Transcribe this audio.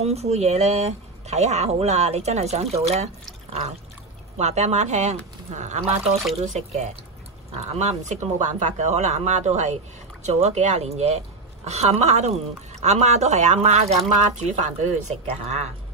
功夫嘢咧，睇下好啦。你真係想做咧，啊，話俾阿媽聽，啊，阿媽多數都識嘅。啊，阿媽唔識都冇辦法㗎，可能阿媽都係做咗幾廿年嘢，阿媽都係阿媽嘅，阿媽煮飯俾佢食嘅嚇。